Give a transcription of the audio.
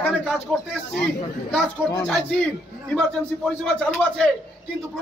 এখানে কাজ করতে এসেছি, কাজ করতে চাইছি, ইমার্জেন্সি পরিষেবা চালু আছে, কিন্তু।